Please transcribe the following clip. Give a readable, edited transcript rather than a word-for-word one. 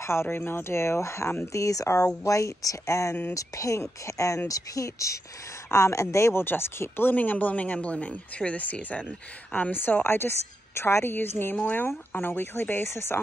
Powdery mildew. These are white and pink and peach, and they will just keep blooming and blooming and blooming through the season. So I just try to use neem oil on a weekly basis.